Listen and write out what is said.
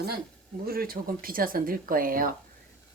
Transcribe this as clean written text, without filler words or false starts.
저는 물을 조금 빚어서 넣을 거예요.